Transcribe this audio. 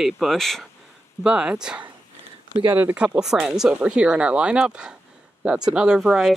Bush, but we got a couple of friends over here in our lineup. That's another variety.